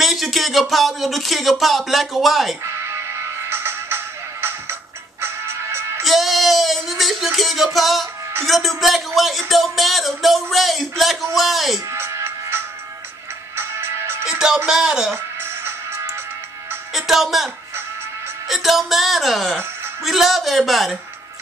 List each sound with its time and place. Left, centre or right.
0.0 s speech: centre
2.6 s music: right
6.0 s a man's voice: centre
11.9 s music: right
14.2 s music: centre
14.7 s speech: centre
15.4 s music: right
16.9 s a man's voice: centre
18.5 s a man's voice: centre